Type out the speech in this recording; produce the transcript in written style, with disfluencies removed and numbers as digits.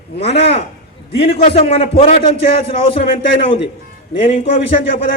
మన దీనికోసం మన పోరాటం చేయాల్సిన అవసరం ఎంతైనా ఉంది. నేను ఇంకో విషయం చెప్పదలుచుకున్నాను.